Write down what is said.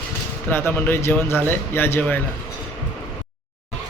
तर आता मंडळी जेवण झालं आहे, या जेवायला.